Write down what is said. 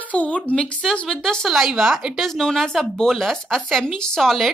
Food mixes with the saliva, it is known as a bolus, a semi-solid.